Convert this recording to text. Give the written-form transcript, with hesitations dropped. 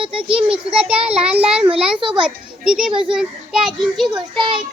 होतं की मी सुद्धा त्या लहान लहान मुलांसोबत तिथे बसून त्या आजींची गोष्ट.